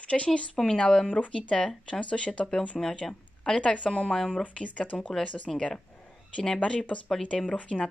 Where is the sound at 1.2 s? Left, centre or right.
Left.